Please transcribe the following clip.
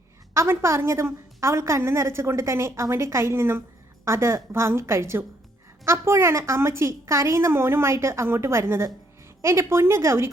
അവൻ പറഞ്ഞതും അവൾ കണ്ണു നിറച്ചുകൊണ്ട് തന്നെ അവന്റെ കയ്യിൽ നിന്നും അത് വാങ്ങിക്കഴിച്ചു. അപ്പോഴാണ് അമ്മച്ചി കരയുന്ന മോനുമായിട്ട് അങ്ങോട്ട് വരുന്നത്. എന്റെ പൊന്നു ഗൗരി.